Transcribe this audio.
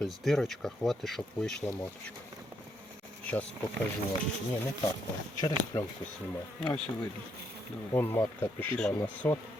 Тобто дирочка хватить, щоб вийшла маточка. Зараз покажу вам. Ні, не так вам. Через пленку знімаю. А ось видно. Давай. Вон матка пішла Пішла. На сот.